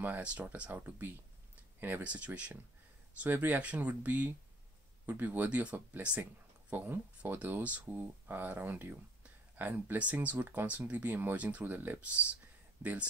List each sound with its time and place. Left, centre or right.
0.0 s speech: right
2.0 s speech: centre